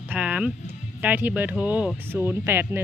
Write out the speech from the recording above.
ถามได้ที่เบอร์โทร 081